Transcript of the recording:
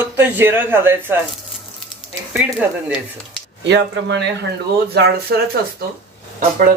फक्त जिरं घालायचं आहे आणि पीठ घालून द्यायचं. याप्रमाणे हंडवो जाडसरच असतो. आपण.